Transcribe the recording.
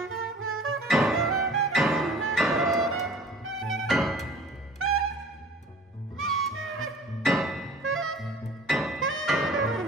(no speech)